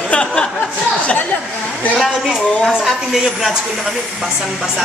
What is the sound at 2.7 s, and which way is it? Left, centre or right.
Speech, centre.